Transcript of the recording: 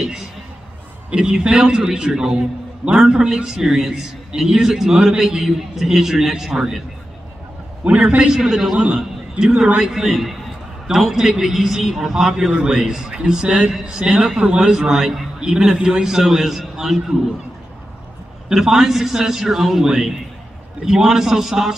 If you fail to reach your goal, learn from the experience and use it to motivate you to hit your next target. When you're faced with a dilemma, do the right thing. Don't take the easy or popular ways. Instead, stand up for what is right, even if doing so is uncool. Define success your own way. If you want to sell stocks